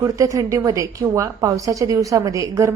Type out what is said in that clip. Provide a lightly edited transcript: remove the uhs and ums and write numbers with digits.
उकडत्या थंडीमध्ये किंवा पावसाच्या दिवसामध्ये.